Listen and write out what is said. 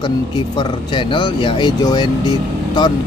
Kiper Channel ya, Joen di Ton.